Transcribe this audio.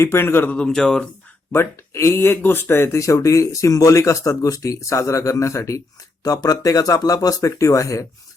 Depend करतो तुमच्यावर. But he एक गोष्ट आहे, ती शेवटी सिम्बॉलिक असतात गोष्टी साजरा करण्यासाठी. तो प्रत्येकाचा आपला पर्स्पेक्टिव्ह आहे.